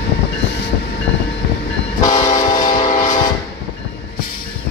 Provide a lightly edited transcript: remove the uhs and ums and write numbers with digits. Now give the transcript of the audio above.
(no speech)